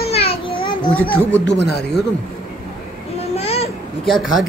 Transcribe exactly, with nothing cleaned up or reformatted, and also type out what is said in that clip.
मुझे क्यों बुद्धू बना रही हो तुम? ये क्या खा?